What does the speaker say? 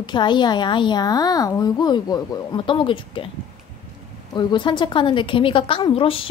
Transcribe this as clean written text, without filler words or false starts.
이렇게 아이야 아이야. 어이구 어이구 어이구. 엄마 떠먹여줄게. 어이구, 산책하는데 개미가 깡 물었슈.